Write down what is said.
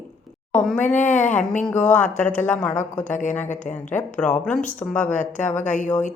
ಒಮ್ಮೆನೇ ಹೆಮ್ಮಿಂಗು ಆ ಥರದ್ದೆಲ್ಲ ಮಾಡೋಕ್ಕೆ ಹೋದಾಗ ಏನಾಗುತ್ತೆ ಅಂದರೆ ಪ್ರಾಬ್ಲಮ್ಸ್ ತುಂಬ ಬರುತ್ತೆ. ಆವಾಗ ಅಯ್ಯೋ.